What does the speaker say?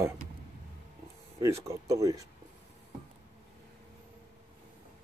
5/5.